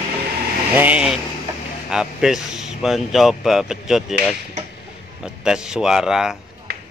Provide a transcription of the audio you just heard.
Nih, habis mencoba pecut ya, tes suara.